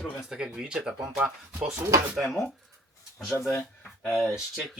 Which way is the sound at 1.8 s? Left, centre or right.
Right.